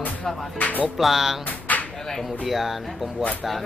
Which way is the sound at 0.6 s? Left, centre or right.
Left.